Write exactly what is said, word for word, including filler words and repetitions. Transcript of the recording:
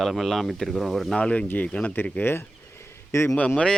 தளமெல்லாம் அமைத்திருக்கிறோம். ஒரு நாலு அஞ்சு கிணத்திற்கு இது முறையாக.